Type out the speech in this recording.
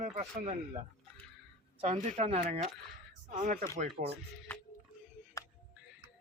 പ്രശ്നം തന്നെയില്ല. ചന്തിട്ടാ നനങ്ങ അങ്ങോട്ട് പോയിക്കോളും.